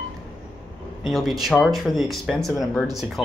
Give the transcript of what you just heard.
And you'll be charged for the expense of an emergency call.